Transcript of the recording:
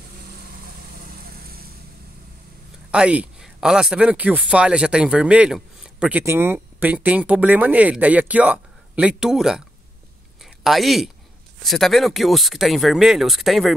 Aí, olha lá, você tá vendo que o falha já tá em vermelho? Porque tem problema nele. Daí aqui, ó, leitura. Aí, você tá vendo que os que tá em vermelho,